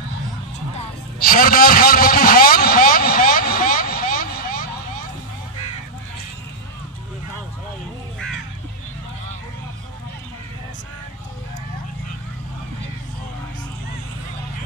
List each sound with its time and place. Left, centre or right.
0.7 s vehicle: left